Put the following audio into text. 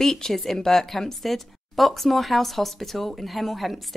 Beeches in Berkhamsted, Boxmoor House Hospital in Hemel Hempstead.